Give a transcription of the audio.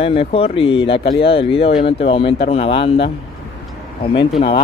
Mejor y la calidad del video obviamente va a aumentar una banda. Aumenta una banda.